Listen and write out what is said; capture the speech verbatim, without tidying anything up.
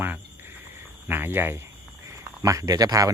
ากๆ หนาใหญ่ มาเดี๋ยวจะพา